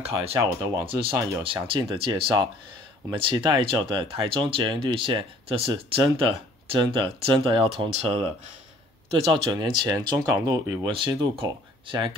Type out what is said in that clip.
考一下我的网志上有详尽的介绍。我们期待已久的台中捷运绿线，这次真的、真的、真的要通车了。对照9年前中港路与文心路口，现在。